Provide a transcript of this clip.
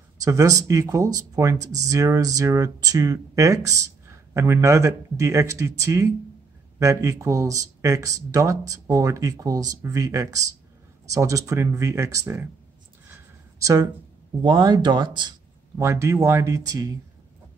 So this equals 0.002x, and we know that dx dt, that equals x dot, or it equals vx. So I'll just put in vx there. So y dot, my dy dt,